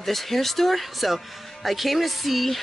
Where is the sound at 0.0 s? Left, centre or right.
Centre.